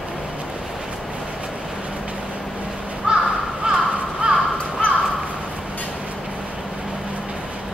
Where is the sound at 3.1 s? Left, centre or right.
Right.